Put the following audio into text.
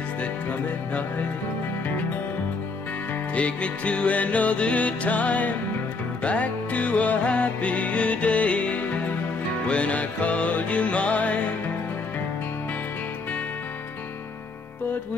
That come at night. Take me to another time, back to a happier day when I called you mine. But